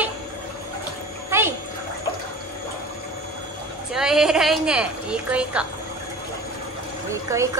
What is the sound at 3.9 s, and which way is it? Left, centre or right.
A woman's voice, centre.